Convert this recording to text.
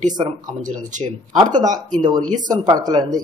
டீசரும் அமைஞ்சிருந்துச்சு. அடுத்ததா இந்த ஒரு ஈஸ்வரன் படத்துல இருந்து.